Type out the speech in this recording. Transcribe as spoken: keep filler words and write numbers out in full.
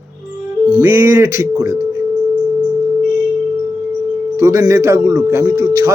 মেরে ঠিক করে দেবে তোদের নেতাগুলোকে। আমি তো।